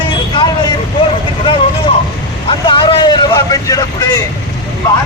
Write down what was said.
கால் வயிறு போறதுக்கு தான் உதவும். அந்த 6000 ரூபாய் பென்ஷனை கொடு.